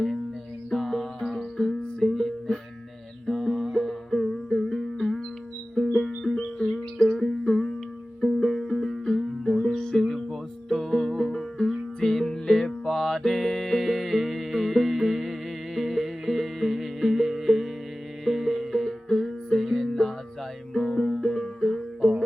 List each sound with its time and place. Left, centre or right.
0.7 s music: centre
10.7 s music: centre